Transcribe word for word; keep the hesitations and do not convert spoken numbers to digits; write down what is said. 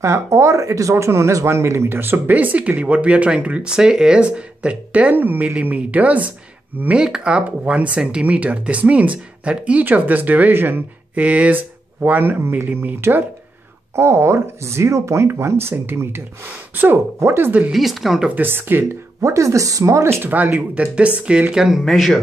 Uh, or it is also known as one millimeter. So basically what we are trying to say is that ten millimeters make up one centimeter. This means that each of this division is one millimeter or zero point one centimeter. So what is the least count of this scale? What is the smallest value that this scale can measure?